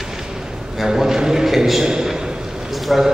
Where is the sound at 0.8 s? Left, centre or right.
Centre.